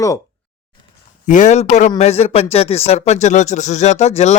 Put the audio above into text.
ALPuram major panchayat sarpanch Lochala Sujatha, జిల్లా